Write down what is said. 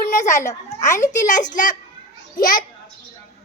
पूर्ण झालं आणि तिला या.